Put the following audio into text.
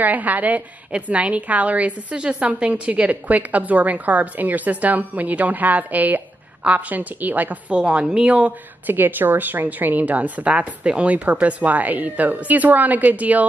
I had it. It's 90 calories. This is just something to get a quick absorbing carbs in your system when you don't have a option to eat like a full-on meal to get your strength training done. So that's the only purpose why I eat those. These were on a good deal.